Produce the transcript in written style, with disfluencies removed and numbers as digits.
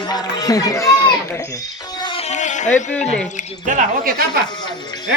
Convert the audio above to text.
अय पिवले. चला, ओके, कापा.